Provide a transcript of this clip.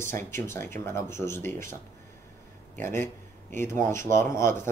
Sən kimsən ki, mənə bu sözü deyirsən? Yəni idmançıların adətən.